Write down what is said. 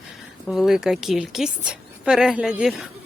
Велика кількість переглядів.